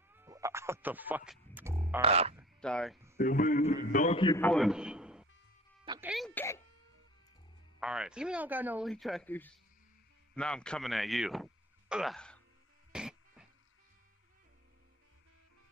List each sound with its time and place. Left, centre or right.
0.1 s a sound: centre
2.0 s frog: right
2.3 s speech: centre
3.2 s a man's voice: left
4.4 s a man's voice: centre
5.9 s music: centre
7.8 s a man's voice: centre
12.9 s music: centre